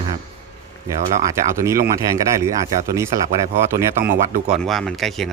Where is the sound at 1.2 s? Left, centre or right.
Centre.